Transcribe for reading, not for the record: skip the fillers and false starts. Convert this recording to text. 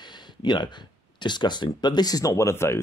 You know, disgusting. But this is not one of those.